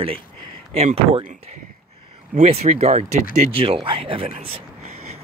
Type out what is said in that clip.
Important with regard to digital evidence.